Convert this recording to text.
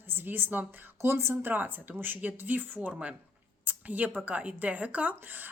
Звісно, концентрація, тому що є дві форми: ЄПК і ДГК.